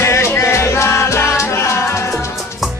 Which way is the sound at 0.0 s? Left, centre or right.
Left.